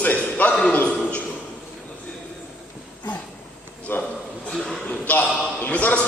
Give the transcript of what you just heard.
Сесію. Так було озвучено? Зараз. Ну так. Ну, ми зараз.